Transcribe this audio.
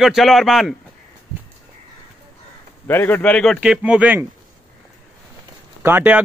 Good, चलो Armaan, very good very good, keep moving. कांटे आ।